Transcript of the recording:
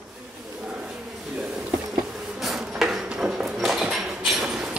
(no speech)